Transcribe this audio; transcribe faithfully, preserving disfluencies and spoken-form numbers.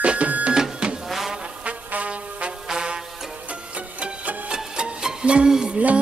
Love, love.